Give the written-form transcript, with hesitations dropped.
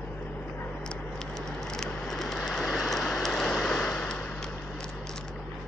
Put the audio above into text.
(no speech)